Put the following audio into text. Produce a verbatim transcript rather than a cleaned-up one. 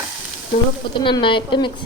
നമ്മൾ ഉപ്പുത്ത് നന്നായിട്ട് മിക്സ്.